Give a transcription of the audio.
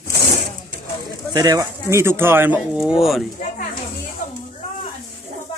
แสดงว่ามีทุกท่อแม่นบ่โอ้นี่ ค่ะ